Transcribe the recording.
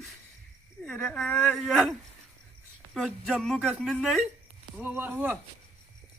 અરે યાર, તો જમ્મુ કાશ્મીર નહીં? હોવા.